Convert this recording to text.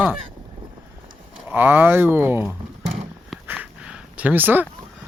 아이고. 재밌어?